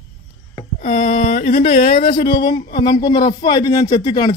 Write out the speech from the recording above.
ഇതിന്റെ ഏകദേശ രൂപം നമുക്കൊന്ന് റഫായിട്ട് ഞാൻ ചെത്തി കാണിച്ചു.